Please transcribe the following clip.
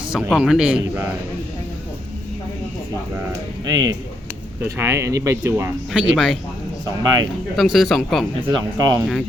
สองกล่องนั่นเอง สี่ใบ สี่ใบนี่เดี๋ยวใช้อันนี้ใบจั่ว ให้กี่ใบ สองใบ ต้องซื้อสองกล่อง อันซื้อสองกล่อง อ่า